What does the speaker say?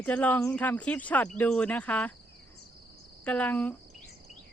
จะลองทำคลิป short ดูนะคะ กำลัง